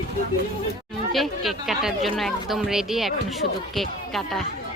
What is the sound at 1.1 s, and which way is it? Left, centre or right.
Speech, centre.